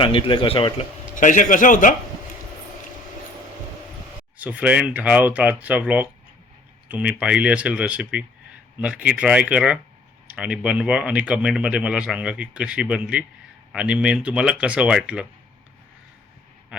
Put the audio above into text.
सांगितलं कसा वाटला. सायशा, कसा होता? सो फ्रेंड, हा होता आजचा व्लॉग. तुम्ही पाहिली असेल रेसिपी, नक्की ट्राय करा आणि बनवा आणि कमेंटमध्ये मला सांगा की कशी बनली आणि मेन तुम्हाला कसं वाटलं.